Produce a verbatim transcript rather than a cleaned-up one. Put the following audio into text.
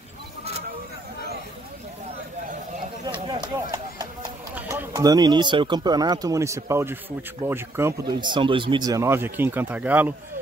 Dando início aí ao Campeonato Municipal de Futebol de Campo da edição dois mil e dezenove aqui em Cantagalo.